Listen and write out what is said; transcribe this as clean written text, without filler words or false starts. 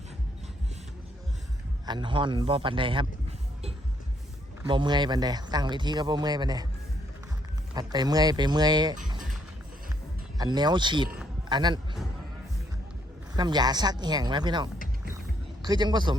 อันฮ้อนบ่ปานใดครับ บ่เมื่อยปานใดตั้งเวทีก็บ่เมื่อยปานใด ผัดไปเมื่อยไปเมื่อย อันแนวฉีด อันนั้น น้ำยาซักแห้งนะพี่น้อง คือจังผสม